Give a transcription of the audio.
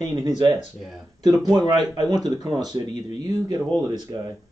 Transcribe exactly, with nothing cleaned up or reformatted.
Pain in his ass. Yeah. To the point where I, I went to the colonel and said, either you get a hold of this guy.